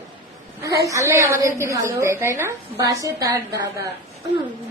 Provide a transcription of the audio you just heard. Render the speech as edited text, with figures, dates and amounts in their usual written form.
আল্লাহ আমাদেরকে রিজিক দেয়, তাই না? বাসে তার দাদা।